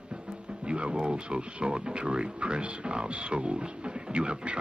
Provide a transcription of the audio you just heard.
You have also sought to repress our souls. You have tried.